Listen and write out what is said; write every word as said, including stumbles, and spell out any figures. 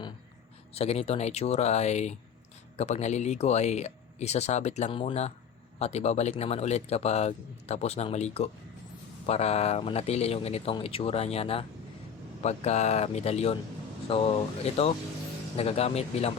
Sa ganito na itsura ay kapag naliligo ay isasabit lang muna at ibabalik naman ulit kapag tapos ng maligo para manatili yung ganitong itsura niya na pagka medalyon. So ito nagagamit bilang.